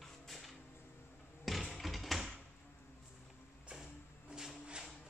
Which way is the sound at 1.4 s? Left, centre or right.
Centre.